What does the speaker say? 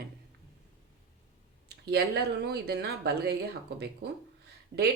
ಎಲ್ಲರೂ ಇದನ್ನು ಬಲಗೈಗೆ ಹಾಕೋಬೇಕು. ಡೇಟ್.